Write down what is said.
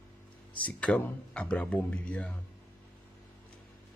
Sika mu, abrabɔ mu, biribiara.